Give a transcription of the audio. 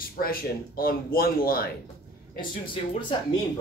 Expression on one line. And students say, well, what does that mean,